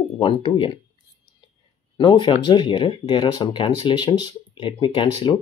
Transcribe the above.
1 to n. Now if you observe here, there are some cancellations. Let me cancel out.